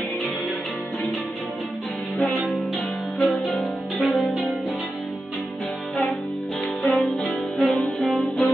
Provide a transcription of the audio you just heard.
(no speech)